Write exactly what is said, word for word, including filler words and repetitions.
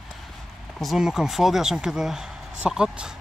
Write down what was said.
أظنه كان فاضي عشان كده سقط.